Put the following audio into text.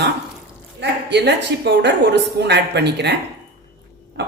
Elaichi powder 1 spoon add பண்ணிக்கிறேன்.